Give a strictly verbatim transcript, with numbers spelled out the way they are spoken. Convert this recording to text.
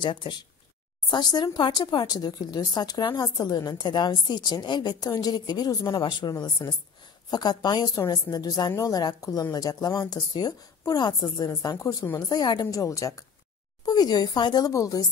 Olacaktır. Saçların parça parça döküldüğü saçkıran hastalığının tedavisi için elbette öncelikle bir uzmana başvurmalısınız. Fakat banyo sonrasında düzenli olarak kullanılacak lavanta suyu bu rahatsızlığınızdan kurtulmanıza yardımcı olacak. Bu videoyu faydalı bulduysanız